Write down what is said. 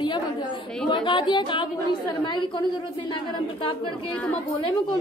बढ़िया बोल बुआ कहा दिया कि आप बोली शर्माए की कोनो जरूरत नहीं ना, अगर हम प्रतापगढ़ के तो मैं बोले में कौन।